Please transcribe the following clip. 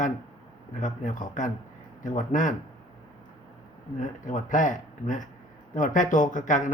กั้นนะครับ แนวเขากั้น จังหวัดน่าน นะจังหวัดแพร่เห็นไหมจังหวัดแพร่ตัวกลางๆ